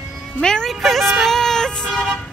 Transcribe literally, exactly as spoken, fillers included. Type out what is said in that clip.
Merry Christmas!